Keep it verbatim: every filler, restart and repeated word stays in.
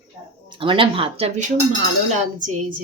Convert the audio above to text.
আমার না ভাতটা ভীষণ ভালো লাগছে, এই যে।